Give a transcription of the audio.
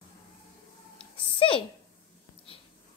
C.